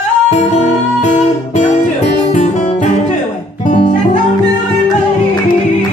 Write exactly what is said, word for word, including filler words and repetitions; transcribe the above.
Don't do it. Don't do it. Said don't do it, baby.